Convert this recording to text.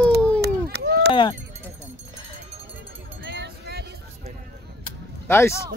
Nice.